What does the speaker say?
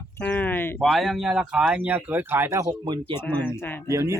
ใช่ ควายอย่างเงี้ยราคาอย่างเงี้ยเคยขายได้60,000 70,000 ใช่ เดี๋ยวนี้